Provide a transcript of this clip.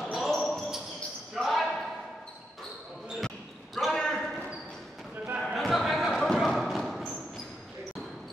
Shot. Runner. Hands up, hands up, don't go.